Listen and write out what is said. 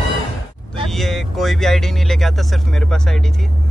तो ये कोई भी आईडी नहीं लेके आता, सिर्फ मेरे पास आईडी थी।